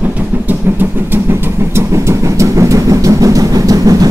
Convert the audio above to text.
(no speech)